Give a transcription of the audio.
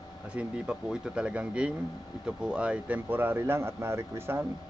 Kasi hindi pa po ito talagang game. Ito po ay temporary lang at na-requestan.